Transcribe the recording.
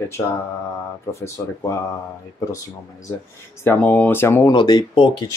Che c'ha il professore qua il prossimo mese. Siamo uno dei pochi.